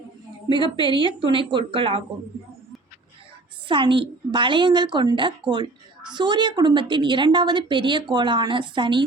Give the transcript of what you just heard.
மிகப்பெரிய துணைக்கோள்கள் ஆகும். சனி வளையங்கள் கொண்ட கோள். சூரிய குடும்பத்தின் இரண்டாவது பெரிய கோளான சனி.